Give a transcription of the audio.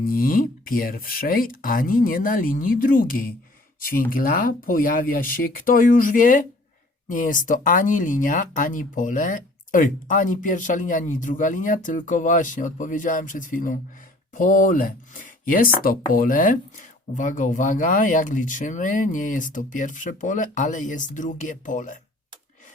Linii pierwszej, ani nie na linii drugiej. Dźwigla pojawia się, kto już wie? Nie jest to ani linia, ani pole, ej, ani pierwsza linia, ani druga linia, tylko właśnie odpowiedziałem przed chwilą, pole. Jest to pole. Uwaga, uwaga, jak liczymy, nie jest to pierwsze pole, ale jest drugie pole.